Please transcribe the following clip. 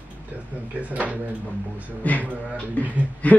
Just in case arali vha imba buse.